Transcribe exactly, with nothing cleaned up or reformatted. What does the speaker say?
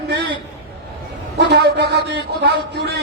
দিন কোথাও ডাকাতি, কোথাও চুরি।